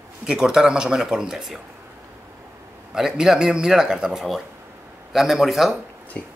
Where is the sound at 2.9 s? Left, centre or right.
Centre.